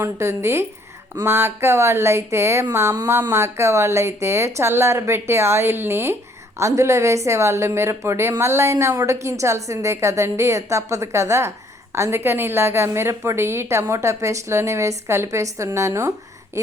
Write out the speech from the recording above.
ఉంటుంది. మా అక్క వాళ్ళైతే, మా అమ్మ మా అక్క వాళ్ళైతే చల్లారబెట్టి ఆయిల్ని అందులో వేసేవాళ్ళు మిరప్పొడి. మళ్ళీ అయినా ఉడికించాల్సిందే కదండి, తప్పదు కదా. అందుకని ఇలాగా మిరప్పొడి టమోటా పేస్ట్లోనే వేసి కలిపేస్తున్నాను.